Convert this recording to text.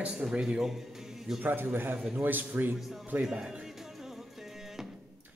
Next to the radio, you practically have a noise-free playback.